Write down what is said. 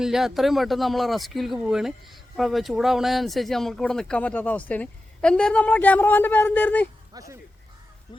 ഇല്ല, എത്രയും പെട്ടെന്ന് നമ്മളെ റെസ്ക്യൂവിലേക്ക് പോവുകയാണ്. അപ്പോൾ ചൂടാവണതിനനുസരിച്ച് നമുക്കിവിടെ നിൽക്കാൻ പറ്റാത്ത അവസ്ഥയാണ്. എന്തായിരുന്നു നമ്മളെ ക്യാമറമാന്റെ പേരെന്തായിരുന്നു?